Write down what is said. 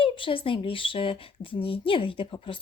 I przez najbliższe dni nie wyjdę po prostu.